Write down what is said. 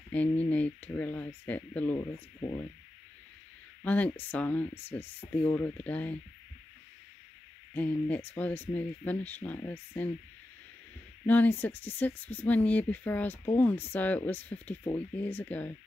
And you need to realise that the Lord is calling. I think silence is the order of the day. And that's why this movie finished like this. And 1966 was 1 year before I was born, so it was 54 years ago.